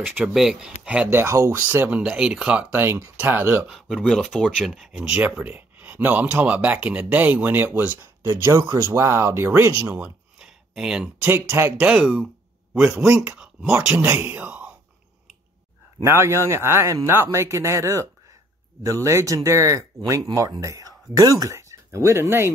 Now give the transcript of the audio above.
Trebek had that whole 7 to 8 o'clock thing tied up with Wheel of Fortune and Jeopardy. No, I'm talking about back in the day when it was the Joker's Wild, the original one, and Tic-Tac-Dough with Wink Martindale. Now, young, I am not making that up. The legendary Wink Martindale. Google it. And with a name